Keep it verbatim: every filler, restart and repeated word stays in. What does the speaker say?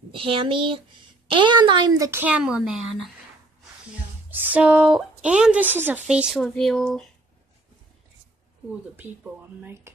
Hammy, and I'm the cameraman. Yeah. So, and this is a face reveal. Who the people I'm making.